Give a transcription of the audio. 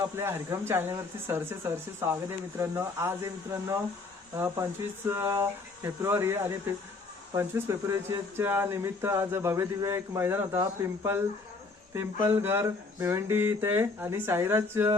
आपल्या हरिगम चॅनलवरती सरसे सरसे स्वागत आहे मित्रांनो. आज आहे मित्रांनो 25 फेब्रुवारी आणि 25 फेब्रुवारीच्या निमित्त आज भव्य दिव्य एक मैदान होता पिंपळघर भिवंडी इथे आणि साईराज.